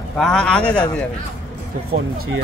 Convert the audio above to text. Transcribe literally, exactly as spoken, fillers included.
आगे जा। ทุกคนเชียร์。